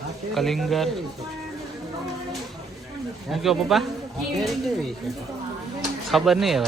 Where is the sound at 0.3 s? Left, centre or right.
Centre.